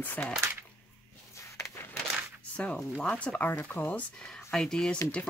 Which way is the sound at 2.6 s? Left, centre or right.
Centre.